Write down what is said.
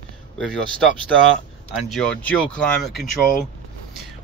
With your stop start and your dual climate control.